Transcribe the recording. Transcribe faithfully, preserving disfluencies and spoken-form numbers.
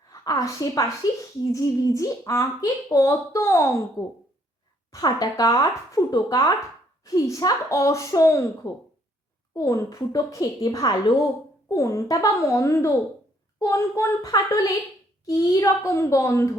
আশেপাশে হিজিবিজি আঁকে কত অঙ্ক, ফাটা কাঠ ফুটো কাঠ হিসাব অসংখ্য। কোন ফুটো খেতে ভালো, কোনটা বা মন্দ, কোন কোন ফাটলের কী রকম গন্ধ।